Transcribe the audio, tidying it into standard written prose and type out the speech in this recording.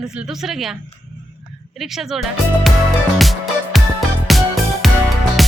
नसेल दुसरं घ्या, रिक्षा जोडा.